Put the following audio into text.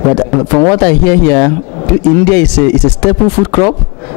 But from what I hear here, India is a staple food crop.